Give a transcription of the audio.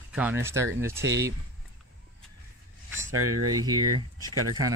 Connor's starting to tape. Started right here. Just gotta kind